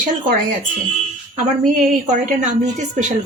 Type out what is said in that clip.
Special কড়াই আছে, আমার মেয়ে এই কড়াইটার নাম দিয়েছে স্পেশাল।